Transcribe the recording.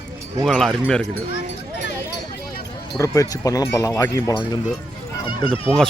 பூங்கா நல்லா அருமையாக இருக்குது. உடற்பயிற்சி பண்ணாலும் பண்ணலாம், வாக்கிங் போகலாம் இங்கேருந்து. அப்படி இந்த பூங்கா.